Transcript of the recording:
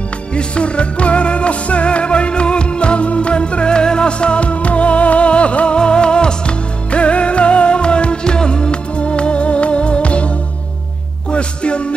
Y su recuerdo se va inundando entre las almohadas que lava el llanto. Cuestión.